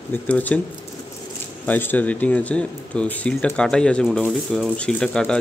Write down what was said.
দেখতে পাচ্ছেন 5 star rating আছে। তো সিলটা কাটাই আছে মোটামুটি। তো এখন সিলটা কাটা।